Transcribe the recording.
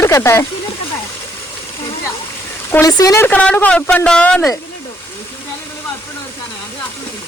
എടുക്കട്ടെ? കുളിസീൻ എടുക്കണോണ്ട് കൊഴപ്പുണ്ടോന്ന്.